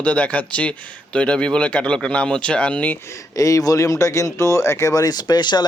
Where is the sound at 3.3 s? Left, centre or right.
Left.